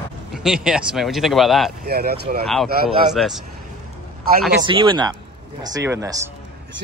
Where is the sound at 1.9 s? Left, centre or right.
Right.